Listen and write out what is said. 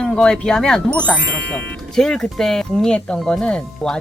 거에 비하면 아무것도 안 들었어. 제일 그때 궁리했던 거는.